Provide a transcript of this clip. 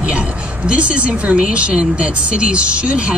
Yet. This is information that cities should have.